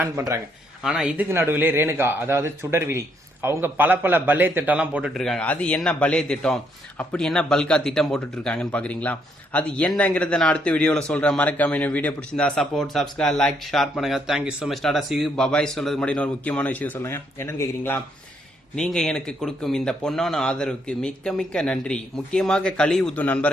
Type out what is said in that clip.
பண்றாங்க. ஆனா இதுக்கு நடுவிலே ரேணுகா, அதாவது சுடர்விழி, அவங்க பல பல பலே திட்டம்லாம் போட்டுட்டு இருக்காங்க. அது என்ன பலே திட்டம், அப்படி என்ன பல்கா திட்டம் போட்டுட்டு இருக்காங்கன்னு பாக்குறீங்களா? அது என்னங்கிறத நான் அடுத்த வீடியோவில் சொல்றேன். மறக்காம என்ன வீடியோ பிடிச்சிருந்தா support, subscribe, like, share பண்ணுங்க. Thank you so much. Tata, see you, bye bye. சொல்றது முன்னாடி ஒரு முக்கியமான விஷயம் சொல்லுங்க. என்னன்னு கேக்குறீங்களா? நீங்க எனக்கு கொடுக்கும் இந்த பொன்னான ஆதரவுக்கு மிக்க மிக்க நன்றி. முக்கியமாக கழி ஊத்தும் நண்பர்.